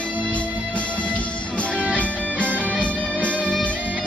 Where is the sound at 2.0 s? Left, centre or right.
Left.